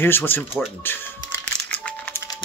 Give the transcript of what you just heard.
Here's what's important.